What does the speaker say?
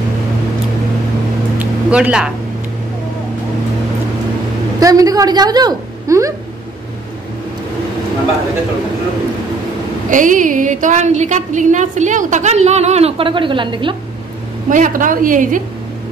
ଗଡ଼ିଲା। ତୁ ଏମିତି ଗଡ଼ି ଯାଉଛୁ? ଏଇ ତ ଆଣିଲି, କାଟିଲି କିନା ଆସିଲି। ଆଉ ତାକୁ ଆଣିଲ, ଆଣ ଆଣ। କୁଆଡ଼େ ଗଡ଼ି ଗଲାନି ଦେଖିଲ, ମୋ ଏଇ ହାତଟା ଇଏ ହେଇଛି।